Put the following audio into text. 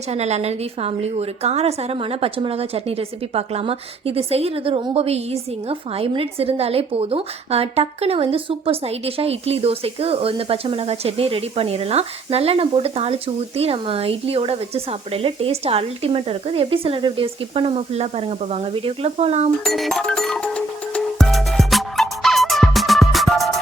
Channel Ananthi family. ஒரு காரசாரமான பச்சை மிளகாய் சட்னி ரெசிபி பார்க்கலாமா? இது செய்கிறது ரொம்பவே ஈஸிங்க. 5 மினிட்ஸ் இருந்தாலே போதும். டக்குன்னு வந்து சூப்பர் சைட் டிஷ்ஷாக இட்லி தோசைக்கு இந்த பச்சை மிளகாய் சட்னி ரெடி பண்ணிடலாம். நல்லெண்ணெய் போட்டு தாளித்து ஊற்றி நம்ம இட்லியோட வச்சு சாப்பிடல டேஸ்ட் அல்டிமேட்டாக இருக்குது. எப்படி சில வீடியோ ஸ்கிப் பண்ணாமல் ஃபுல்லாக பாருங்கள். இப்போ வாங்க வீடியோக்குள்ளே போகலாம்.